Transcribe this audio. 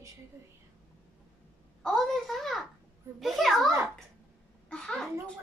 Should I go here? Oh, there's that. Pick it Wait, what is up. that? A hat. I don't know what.